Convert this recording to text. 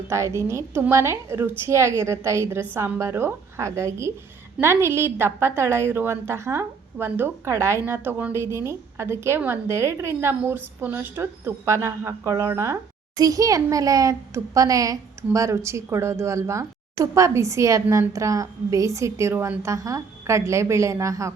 ಇದ್ದೀನಿ. ತುಂಬಾ ರುಚಿಯಾಗಿರುತ್ತೆ ಇದ್ರ ಸಾಂಬಾರು. ಹಾಗಾಗಿ ನಾನಿಲ್ಲಿ ದಪ್ಪ ತಳ ಇರುವಂತಹ ಒಂದು ಕಡಾಯಿನ ತೊಗೊಂಡಿದ್ದೀನಿ. ಅದಕ್ಕೆ ಒಂದೆರಡರಿಂದ 3 ಸ್ಪೂನಷ್ಟು ತುಪ್ಪನ ಹಾಕ್ಕೊಳ್ಳೋಣ. ಸಿಹಿ ಅಂದಮೇಲೆ ತುಪ್ಪನೇ ತುಂಬ ರುಚಿ ಕೊಡೋದು ಅಲ್ವಾ? ತುಪ್ಪ ಬಿಸಿಯಾದ ನಂತರ ಬೇಯಿಸಿಟ್ಟಿರುವಂತಹ ಕಡಲೆಬೇಳೆನ.